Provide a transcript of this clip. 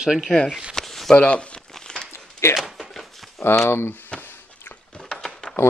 Send cash. But, yeah. I